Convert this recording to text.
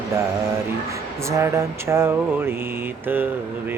दारी झाडांच्या ओळीत.